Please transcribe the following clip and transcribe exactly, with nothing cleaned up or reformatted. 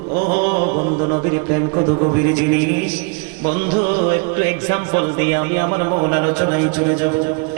ও বন্ধু, নবীর প্রেম কত গভীর জিনিস। বন্ধু, একটু এক্সাম্পল দিয়ে আমি আমার মূল আলোচনায় চলে যাব।